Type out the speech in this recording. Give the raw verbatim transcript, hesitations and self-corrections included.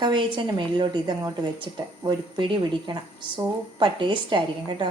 വേവിച്ചതിന്റെ മേളിലോട്ട് ഇതങ്ങോട്ട് വെച്ചിട്ട് ഒരു പിടി പിടിക്കണം. സൂപ്പർ ടേസ്റ്റ് ആയിരിക്കും കേട്ടോ.